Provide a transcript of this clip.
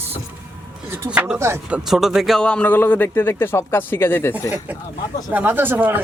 ছোট থেকেও আপনাগুলোকে দেখতে দেখতে সব কাজ শিখে যাইতেছে। না, মাদ্রাসা পড়া।